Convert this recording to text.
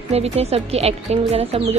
जितने भी थे सबकी एक्टिंग वगैरह सब मुझे।